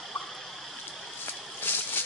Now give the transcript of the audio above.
(no speech)